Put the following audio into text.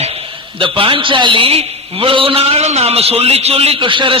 இந்த பாஞ்சாலி இவ்வளவு நாளும் நாம சொல்லி சொல்லி கிருஷ்ணரை